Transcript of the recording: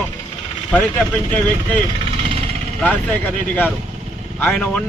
పరితపించే వ్యక్తి రాజశేఖర రెడ్డి గారు. ఆయన ఉన్న